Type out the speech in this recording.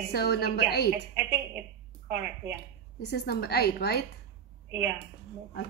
So number 8. I think it's correct, yeah. This is number 8, right? Yeah.